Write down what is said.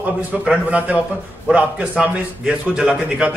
अब इसको करंट बनाते हैं वापस और आपके सामने इस गैस को जला के दिखाते हैं।